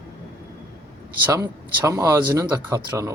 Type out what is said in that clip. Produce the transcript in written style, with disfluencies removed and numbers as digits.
Çam ağacının da katranı.